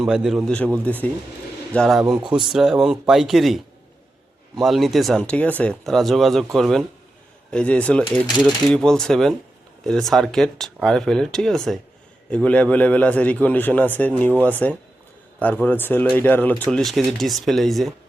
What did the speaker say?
ভাইদের উদ্দেশ্যে বলতেছি, যারা এবং খুচরা এবং পাইকারি মাল নিতে চান, ঠিক আছে, তারা যোগাযোগ করবেন। এই যে ছিল 80777 এর সার্কিট RFL এর, ঠিক আছে। এগুলো অ্যাভেলেবেল আছে, রিকন্ডিশন আছে, নিউ আছে। তারপরে হচ্ছে হলো এইটার হলো 40 কেজি ডিসপ্লে, এই যে।